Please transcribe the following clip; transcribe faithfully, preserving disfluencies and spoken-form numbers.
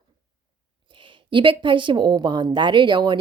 이백팔십오 번 나를 영원히.